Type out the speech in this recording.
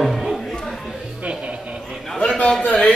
What about that?